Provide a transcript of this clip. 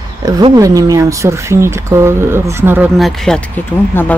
W ogóle nie miałam surfini, tylko różnorodne kwiatki tu na balkonie.